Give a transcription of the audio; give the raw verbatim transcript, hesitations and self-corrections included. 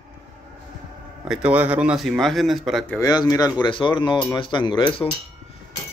Ahí te voy a dejar unas imágenes para que veas. Mira el gruesor, no, no es tan grueso.